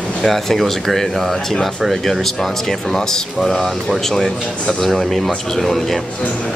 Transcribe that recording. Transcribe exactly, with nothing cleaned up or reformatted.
Yeah, I think it was a great uh, team effort, a good response game from us, but uh, unfortunately that doesn't really mean much because we didn't win the game.